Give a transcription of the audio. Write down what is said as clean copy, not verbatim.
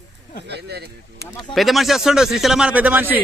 పెద్ద మనిషి వస్తుండు, శ్రీశైలమైన పెద్ద మనిషి.